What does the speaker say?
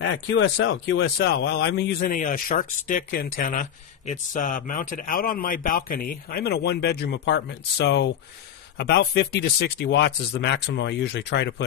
Yeah, QSL, QSL. Well, I'm using a Sharkstick antenna. It's mounted out on my balcony. I'm in a one-bedroom apartment, so about 50 to 60 watts is the maximum I usually try to put